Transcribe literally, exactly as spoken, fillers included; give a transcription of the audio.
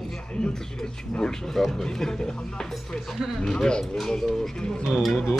Больше хапнуть. Да, ну надо ложку. Ну, да.